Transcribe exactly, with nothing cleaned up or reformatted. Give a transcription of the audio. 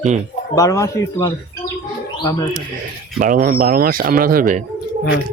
হুম। বারো মাসই তোমার আমরা থাকবে। বারো মাস, বারো মাস আমরা ধরবে। হ্যাঁ।